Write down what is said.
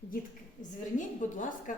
Дітки, зверніть, будь ласка,